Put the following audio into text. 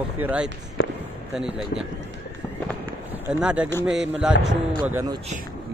Copyright እንትን ይለኛል። እና ደግሜ የምላችሁ ወገኖች።